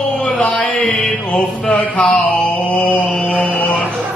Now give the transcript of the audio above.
Leit uff der Couch.